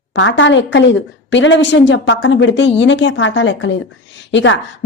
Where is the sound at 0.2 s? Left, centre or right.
Left.